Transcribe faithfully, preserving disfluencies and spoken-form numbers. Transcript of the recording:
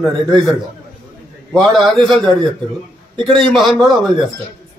ఉన్నాడు అడ్వైజర్ గా, వాడు ఆదేశాలు జారీ చేస్తాడు, ఇక్కడ ఈ మహానుభావుడు అమలు చేస్తాడు.